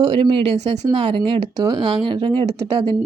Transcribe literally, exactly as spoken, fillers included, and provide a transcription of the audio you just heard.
ഒരു medium size നാരങ്ങ എടുത്തു. നാരങ്ങ എടുത്തിട്ട് അതിന്.